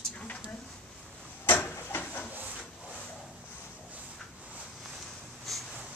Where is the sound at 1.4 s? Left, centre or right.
Left.